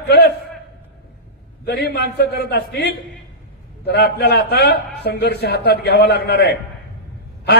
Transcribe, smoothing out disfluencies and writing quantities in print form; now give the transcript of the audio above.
कळस जरी माणसं करत असतील तर आपल्याला आता संघर्ष हातात घ्यावा लागणार आहे. हा.